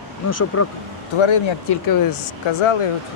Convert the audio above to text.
Ну, що про тварин, як тільки ви сказали, от.